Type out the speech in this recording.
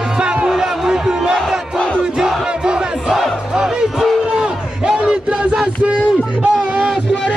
Bagulho é muito louco, é tudo de improvisação. Mentira, ele transa assim. Oh,